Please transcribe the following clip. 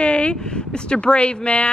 Mr. Brave Man.